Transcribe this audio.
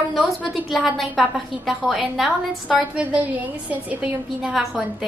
From Nose Boutique lahat ng ipapakita ko. And now, let's start with the ring since ito yung pinaka-konti.